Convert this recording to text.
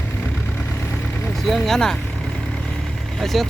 Siêng ngắn à? Siêng.